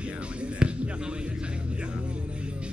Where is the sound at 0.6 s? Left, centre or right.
Right.